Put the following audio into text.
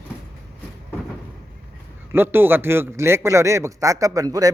รถตู้ก็ถืกเหล็กไปแล้วเด้ บักตักกับอันผู้ใด